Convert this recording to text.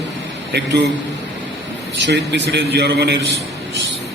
একটু শহীদ প্রেসিডেন্ট জিয়াউর রহমানের।